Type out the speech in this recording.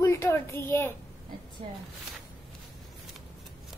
फूल तोड़ दिए। अच्छा।